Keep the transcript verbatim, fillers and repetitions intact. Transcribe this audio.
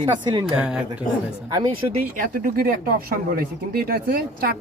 একটা সিলিন্ডার। হ্যাঁ, একটা দেখাইছেন। আমি শুধু এতটুকুর একটা অপশন বলেছি, কিন্তু এটা হচ্ছে চার।